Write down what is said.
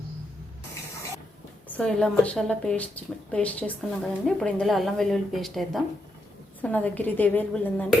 So ఇలా masala paste చేసుకున్నాం కదండి. ఇప్పుడు ఇందులో అల్లం వెల్లుల్లి పేస్ట్ వేద్దాం. సో నా దగ్గర ఇది అవైలబుల్ ఉందండి.